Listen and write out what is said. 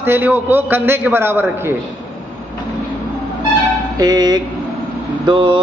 हथेलियों को कंधे के बराबर रखिए। 1 2।